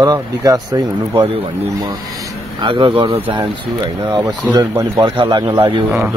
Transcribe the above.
तर विकास चाहिँ हुनु पर्यो भन्ने म आग्रह गर्न चाहन्छु होइन। अब सिजन पनि बर्खा लाग्न लाग्यो।